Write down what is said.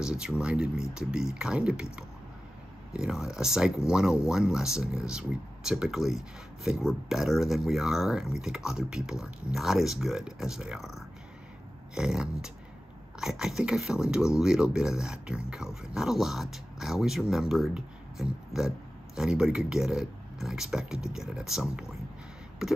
It's reminded me to be kind to people. You know, a Psych 101 lesson is we typically think we're better than we are, and we think other people are not as good as they are. And I think I fell into a little bit of that during COVID. Not a lot. I always remembered that anybody could get it, and I expected to get it at some point. But there